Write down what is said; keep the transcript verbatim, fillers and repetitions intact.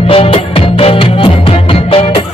(no speech)